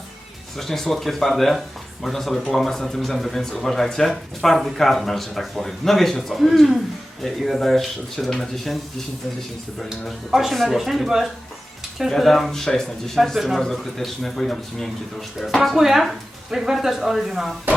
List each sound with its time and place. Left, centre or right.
0.5 s speech: centre
10.3 s speech: centre
15.5 s speech: centre